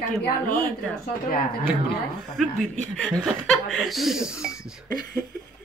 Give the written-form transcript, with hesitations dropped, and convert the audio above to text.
Cambiarlo entre vosotros, Ya, entre no. Blueberry.